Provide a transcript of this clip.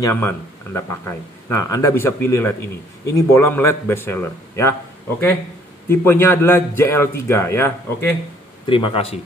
Nyaman Anda pakai. Nah, Anda bisa pilih LED ini. Ini bolam LED bestseller ya. Oke. Tipenya adalah JL3 ya. Oke. Terima kasih.